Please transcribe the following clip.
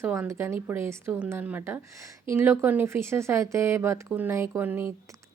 So అందుకని ఇప్పుడు వేస్తూ ఉందన్నమాట. ఇందులో కొన్ని ఫిషెస్ అయితే బతుకున్నాయి, కొన్ని.